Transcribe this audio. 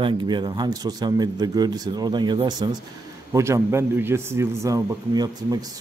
Herhangi bir yerden, hangi sosyal medyada gördüyseniz oradan yazarsanız, hocam ben de ücretsiz yıldızname bakımı yaptırmak istiyorum.